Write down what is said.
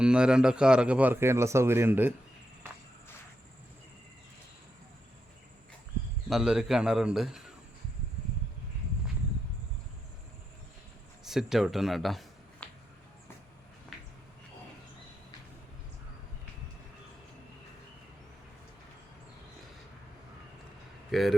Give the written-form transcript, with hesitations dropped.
ഒന്നോ രണ്ടോ കാറൊക്കെ പാർക്ക് ചെയ്യാനുള്ള സൗകര്യമുണ്ട്. നല്ലൊരു കിണറുണ്ട്. സിറ്റ് ഔട്ടാണ് കേട്ടോ. കയറി.